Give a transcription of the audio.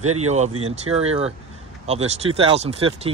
Video of the interior of this 2015